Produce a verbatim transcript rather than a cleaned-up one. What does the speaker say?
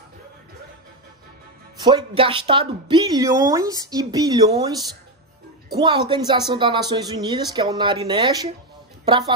Foi gastado bilhões e bilhões com a Organização das Nações Unidas, que é o United Nations, para fazer.